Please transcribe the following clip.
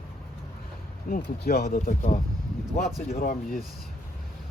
Ну, тут ягода така і 20 грам є.